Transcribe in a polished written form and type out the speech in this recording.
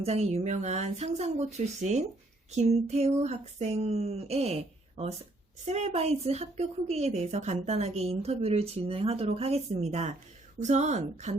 굉장히 유명한 상산고 출신 김태우 학생의 세멜바이스 합격 후기에 대해서 간단하게 인터뷰를 진행하도록 하겠습니다. 우선